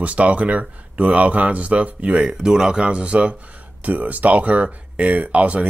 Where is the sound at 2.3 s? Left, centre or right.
Centre.